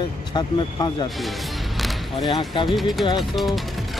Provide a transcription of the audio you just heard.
छत में फंस जाती है और यहाँ कभी भी जो है सो।